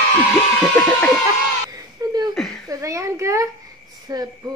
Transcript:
Aduh, pertanyaan ke 10.